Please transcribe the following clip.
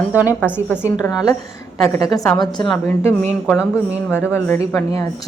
வந்தோடனே பசி பசின்றனால டக்கு டக்குன்னு சமைச்சிடலாம் அப்படின்ட்டு மீன் குழம்பு மீன் வறுவல் ரெடி பண்ணியாச்சு.